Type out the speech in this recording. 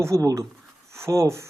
Buldum. FOV.